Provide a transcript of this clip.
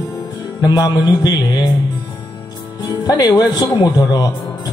နမၤမနုၤသ့လဲၣ်. ဖဲန့ၣ်အဝဲဆိကမိၣ်ထီၣ်ဒီး ဆိ